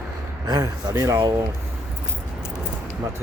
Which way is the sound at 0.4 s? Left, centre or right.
Right.